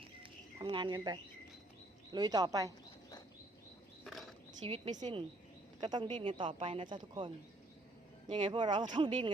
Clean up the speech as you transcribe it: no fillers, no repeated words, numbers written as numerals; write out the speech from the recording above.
ทำงานกันไป ลุยต่อไป ชีวิตไม่สิ้น ก็ต้องดิ้นกันต่อไปนะจ๊ะทุกคน ยังไงพวกเราก็ต้องดิ้น